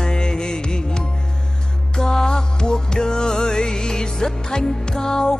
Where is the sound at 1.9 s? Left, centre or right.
Left.